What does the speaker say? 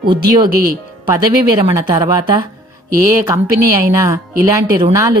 ఉద్యోగి పదవి విరమణ తర్వాత ఏ కంపెనీ అయినా ఇలాంటి రుణాలు.